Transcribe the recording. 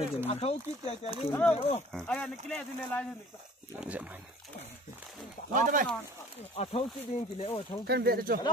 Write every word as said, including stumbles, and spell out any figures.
A thau ki te te ni. Ai ni kile ni lai ni. A thau ki ding ki le o thau. Kan be cho.